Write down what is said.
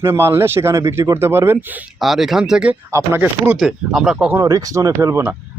মাল নিয়ে সেখানে বিক্রি করতে পারবেন। আর এখান থেকে আপনাকে শুরুতে আমরা কখনো রিস্ক জোনে ফেলবো না।